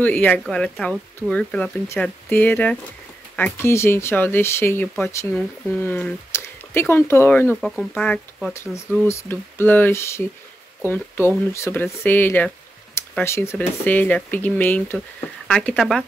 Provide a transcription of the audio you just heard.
E agora tá o tour pela penteadeira. Aqui, gente, ó, eu deixei o potinho com... Tem contorno, pó compacto, pó translúcido, blush, contorno de sobrancelha, pastinha de sobrancelha, pigmento. Aqui tá